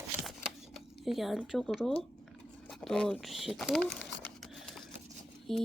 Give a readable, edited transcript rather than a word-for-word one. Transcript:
여기 안쪽으로 넣어주시고 이